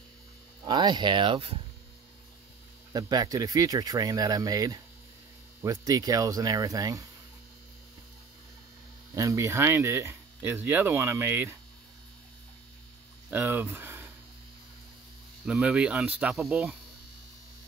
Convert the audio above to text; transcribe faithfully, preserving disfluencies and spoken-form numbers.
I have the Back to the Future train that I made with decals and everything. And behind it is the other one I made of the movie Unstoppable.